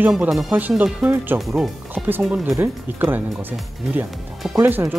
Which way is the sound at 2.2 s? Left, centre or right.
Centre.